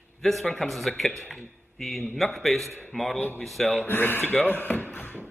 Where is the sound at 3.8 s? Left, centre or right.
Left.